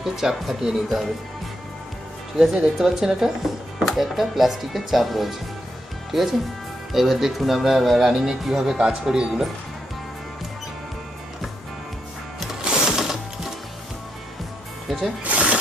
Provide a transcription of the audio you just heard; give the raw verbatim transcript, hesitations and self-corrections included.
চাপ খাটিয়ে নিতে হবে, ঠিক আছে? দেখতে পাচ্ছেন এটা একটা প্লাস্টিকের চাপ রয়েছে, ঠিক আছে? এবার দেখুন আমরা রানিংয়ে কীভাবে কাজ করি এগুলো, ঠিক আছে?